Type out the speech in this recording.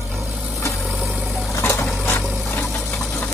(no speech)